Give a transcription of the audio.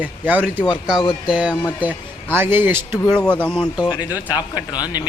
ಯಾವ ರೀತಿ ವರ್ಕ್ ಆಗುತ್ತೆ ಮತ್ತು ಹಾಗೆ ಎಷ್ಟು ಬೀಳ್ಬೋದು ಅಮೌಂಟು? ಸರ್, ಇದು ಚಾಪ್ ಕಟ್ರು. ನಿಮಗೆ.